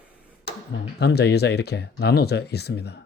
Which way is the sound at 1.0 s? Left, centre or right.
Left.